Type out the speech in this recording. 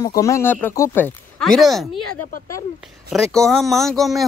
Vamos a comer, no se preocupe. Ah, mire, ve. Mía de paterno. Recoja mango mejor.